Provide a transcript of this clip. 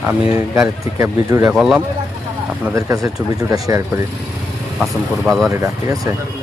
আমি গাড়ির থেকে ভিডিওটা করলাম, আপনাদের কাছে একটু ভিডিওটা শেয়ার করি। মাসুমপুর বাজার এটা, ঠিক আছে।